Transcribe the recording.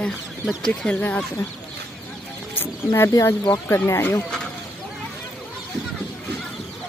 बच्चे खेलने आते हैं। मैं भी आज वॉक करने आई हूँ।